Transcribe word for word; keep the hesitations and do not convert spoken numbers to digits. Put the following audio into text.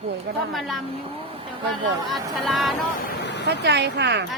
ป่วยก็ได้ ก็มาลำอยู่แต่ว่าเราอัชราเนาะ เข้าใจค่ะ